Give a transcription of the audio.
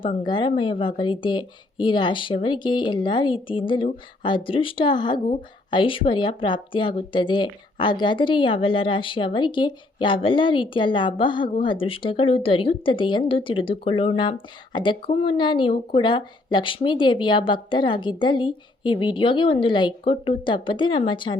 ಬಂಗಾರಮಯವಾಗಲಿದೆ. ಈ ರಾಶಿಯವರಿಗೆ ಎಲ್ಲ ರೀತಿಯಿಂದಲೂ ಅದೃಷ್ಟ ಹಾಗೂ ಐಶ್ವರ್ಯ ಪ್ರಾಪ್ತಿಯಾಗುತ್ತದೆ. ಹಾಗಾದರೆ ಯಾವೆಲ್ಲ ರಾಶಿಯವರಿಗೆ ಯಾವೆಲ್ಲ ರೀತಿಯ ಲಾಭ ಹಾಗೂ ಅದೃಷ್ಟಗಳು ದೊರೆಯುತ್ತದೆ ಎಂದು ತಿಳಿದುಕೊಳ್ಳೋಣ. ಅದಕ್ಕೂ ಮುನ್ನ ನೀವು ಕೂಡ ಲಕ್ಷ್ಮೀ ದೇವಿಯ ಭಕ್ತರಾಗಿದ್ದಲ್ಲಿ ಈ ವಿಡಿಯೋಗೆ ಒಂದು ಲೈಕ್ ಕೊಟ್ಟು ತಪ್ಪದೇ ನಮ್ಮ ಚಾನಲ್.